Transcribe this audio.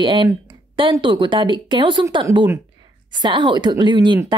Em, tên tuổi của ta bị kéo xuống tận bùn. Xã hội thượng lưu nhìn ta.